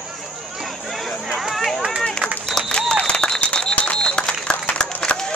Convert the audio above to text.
If he hadn't had the ball away, he would have fumbled.